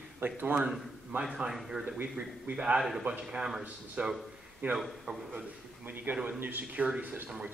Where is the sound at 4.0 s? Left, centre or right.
Right.